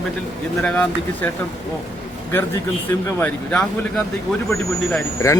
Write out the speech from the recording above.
ഇന്ദിരാഗാന്ധിക്ക് ശേഷം ഗർജിക്കും സിംഹമായിരിക്കും. രാഹുൽ ഗാന്ധി ഒരുപടി മുന്നിലായിരിക്കും.